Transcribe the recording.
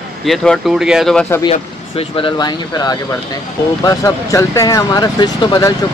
ये थोड़ा टूट गया है तो बस अभी अब स्विच बदलवाएंगे, फिर आगे बढ़ते हैं। तो बस अब चलते हैं, हमारा स्विच तो बदल चुका।